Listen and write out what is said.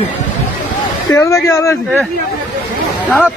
تیل لے کے آ رہے سی۔